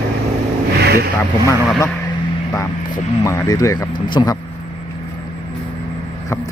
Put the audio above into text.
เดี๋ยวตามผมมาเนาะครับเนาะ ตามผมมาเรื่อยๆครับท่านผู้ชมครับ ครับ